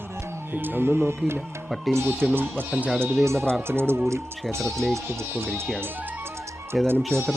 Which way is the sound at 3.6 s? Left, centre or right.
Right.